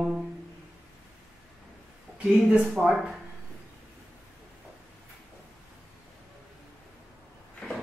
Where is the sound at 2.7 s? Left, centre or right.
Centre.